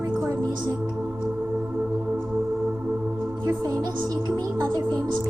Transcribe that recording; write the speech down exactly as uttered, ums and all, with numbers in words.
Record music. If you're famous, you can meet other famous